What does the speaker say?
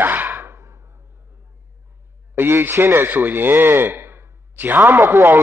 အရေးချင်းနဲ့ဆိုရင် ဂျာမခိုအောင်။